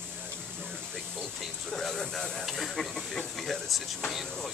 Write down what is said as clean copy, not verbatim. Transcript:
I think both teams would rather not happen. I mean, if we had a situation, you know,